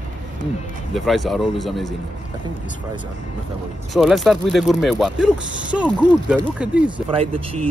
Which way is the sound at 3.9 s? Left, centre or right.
Centre.